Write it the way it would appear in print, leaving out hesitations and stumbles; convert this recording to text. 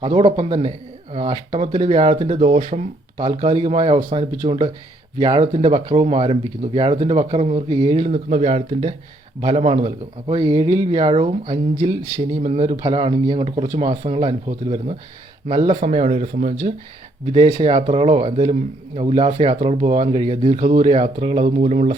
അതോടൊപ്പം തന്നെ അഷ്ടമത്തിലെ വ്യാഴത്തിന്റെ ദോഷം താൽക്കാലികമായി അവസാനിപ്പിച്ചുകൊണ്ട് വ്യാഴത്തിന്റെ വക്രവും ആരംഭിക്കുന്നു. വ്യാഴത്തിന്റെ വക്രം ഇവർക്ക് 7-ൽ നിൽക്കുന്ന വ്യാഴത്തിന്റെ ഫലമാണ് നൽകുന്നത്. അപ്പോൾ 7-ൽ വ്യാഴവും 5-ൽ ശനിയും എന്നൊരു ഫലമാണ് ഇനി അങ്ങോട്ട് കുറച്ച് മാസങ്ങളുടെ അനുഭവത്തിൽ വരുന്നത്. നല്ല സമയമാണ് ഇവരെ സംബന്ധിച്ച്. വിദേശ യാത്രകളോ എന്തെങ്കിലും ഉല്ലാസ യാത്രകൾ പോകാൻ കഴിയുക, ദീർഘദൂര യാത്രകൾ, അതുമൂലമുള്ള